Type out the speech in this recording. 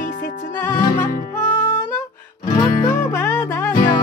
切な魔法の言葉だよ。